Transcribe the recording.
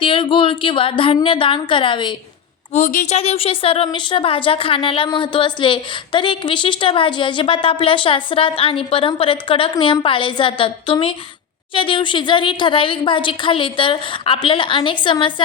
तिळगुळ किंवा धान्य दान करावे. भोगीच्या दिवशी सर्व मिश्र भाज्या खाण्याला महत्त्व असले तरी एक विशिष्ट भाजी अजिबात आपल्या शास्त्रात आणि परंपरेत कडक नियम पाळले जातात. तुम्ही च्या दिवशी जर ही ठराविक भाजी खाल्ली तर आपल्याला अनेक समस्या.